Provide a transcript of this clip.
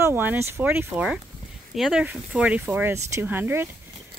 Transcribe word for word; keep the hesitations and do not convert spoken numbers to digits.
One is forty-four. The other forty-four is two hundred.